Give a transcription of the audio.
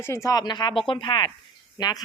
ชื่นชอบนะคะบ่ควรพลาดนะคะ